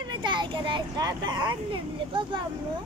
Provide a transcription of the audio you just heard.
Evet arkadaşlar, ben annemle babamla.